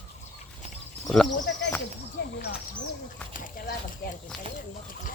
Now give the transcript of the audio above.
หมูตะไคร้จะเพี้ยนอยู่เนาะ จะว่าบักแกงเป็นตะเงินบ่เป็นตะ